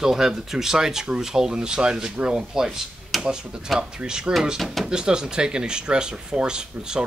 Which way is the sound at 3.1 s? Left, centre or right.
Centre.